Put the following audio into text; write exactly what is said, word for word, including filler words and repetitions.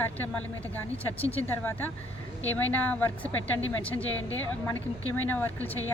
కార్యక్రమాల మీద కానీ చర్చించిన తర్వాత ఏమైనా వర్క్స్ పెట్టండి, మెన్షన్ చేయండి, మనకి ముఖ్యమైన వర్కులు చేయాలి.